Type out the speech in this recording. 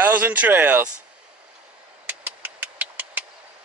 Thousand Trails.